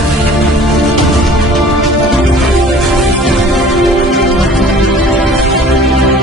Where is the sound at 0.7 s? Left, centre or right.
Centre.